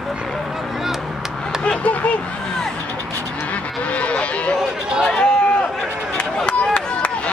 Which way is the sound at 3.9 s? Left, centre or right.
Left.